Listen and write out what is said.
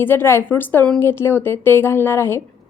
मी जे ड्रायफ्रूट्स तळून घेतले होते ते घालणार आहे.